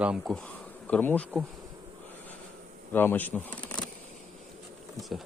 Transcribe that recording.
Рамку кормушку рамочну. Це.